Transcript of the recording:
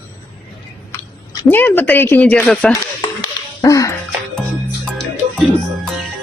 Нет, батарейки не держатся.